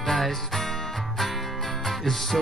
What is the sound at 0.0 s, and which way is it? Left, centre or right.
Music, centre.